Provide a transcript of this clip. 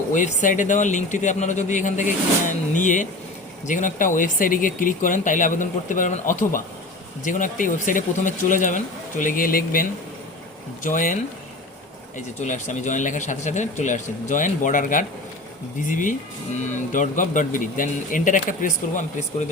ওয়েবসাইটে দেওয়া লিঙ্কটিতে আপনারা যদি এখান থেকে নিয়ে যে কোনো একটা ওয়েবসাইটে গিয়ে ক্লিক করেন, তাহলে আবেদন করতে পারবেন, অথবা যে কোনো একটি ওয়েবসাইটে প্রথমে চলে যাবেন, চলে গিয়ে লিখবেন জয়েন, এই যে চলে আসছে, আমি জয়েন লেখার সাথে সাথে চলে আসছে joinborderguardbgb.gov.bd। দেন এন্টার একটা প্রেস করবো, আমি প্রেস করে।